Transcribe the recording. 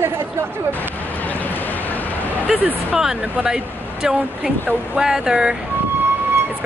This is fun, but I don't think the weather is